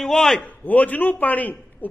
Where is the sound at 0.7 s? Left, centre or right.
Left.